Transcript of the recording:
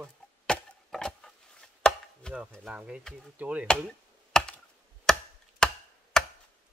Bây giờ phải làm cái chỗ để hứng.